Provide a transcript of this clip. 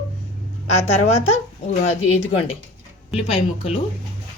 ఆ తర్వాత అది ఇదిగోండి ఉల్లిపాయ ముక్కలు.